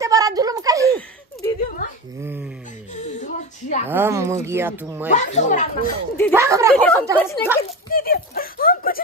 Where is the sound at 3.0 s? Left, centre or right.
Left.